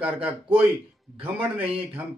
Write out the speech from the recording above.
का कोई घमंड नहीं है कि हम।